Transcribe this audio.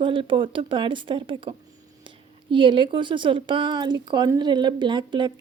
ಸ್ವಲ್ಪ ಹೊತ್ತು ಬಾಡಿಸ್ತಾ ಇರಬೇಕು. ಎಲೆಕೋಸು ಸ್ವಲ್ಪ ಅಲ್ಲಿ ಕಾರ್ನರೆಲ್ಲ ಬ್ಲ್ಯಾಕ್ ಬ್ಲ್ಯಾಕ್.